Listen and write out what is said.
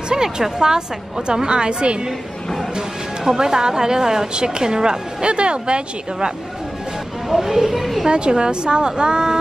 Signature Classic，我就咁嗌先。好俾大家睇，呢度有 chicken wrap，呢個都有 veggie 嘅 wrap。 Veggie 佢有沙律啦。